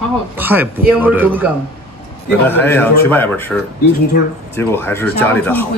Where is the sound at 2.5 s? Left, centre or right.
Centre.